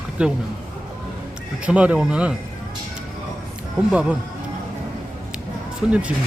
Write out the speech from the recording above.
그때 오면 주말에 오면은 혼밥은 손님 지금.